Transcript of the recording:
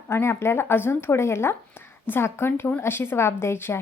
आणि आपल्याला अजून थोडं ह्याला झाकण ठेवून अशीच वाफ द्यायची आहे.